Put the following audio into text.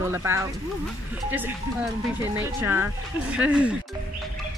All about just beauty in nature.